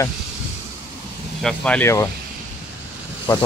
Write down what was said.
Сейчас налево. Потом.